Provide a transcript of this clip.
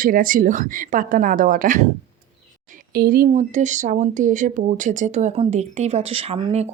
সেরা ছিল পাত্তা না দেওয়াটা। এরই মধ্যে শ্রাবন্তী এসে পৌঁছেছে। তো এখন দেখতেই পাচ্ছ সামনে।